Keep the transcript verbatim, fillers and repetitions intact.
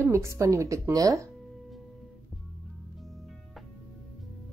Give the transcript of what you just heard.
Mix பண்ணி விட்டுக்குங்க.